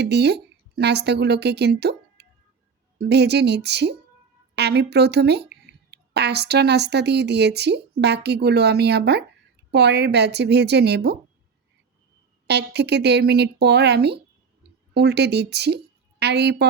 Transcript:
দিয়ে নাস্তাগুলোকে কিন্তু ভেজে নিচ্ছি। আমি প্রথমে 5টা নাস্তা দিয়ে দিয়েছি, বাকিগুলো আমি আবার পরের ব্যাচে ভেজে নেব। 1 থেকে 1.5 মিনিট পর আমি উল্টে দিচ্ছি। আর এই